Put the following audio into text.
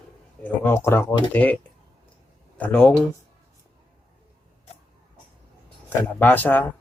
Merong okra konti, talong, kalabasa.